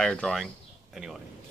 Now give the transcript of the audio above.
Drawing anyway.